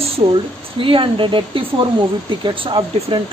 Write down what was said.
Sold 384 movie tickets of different.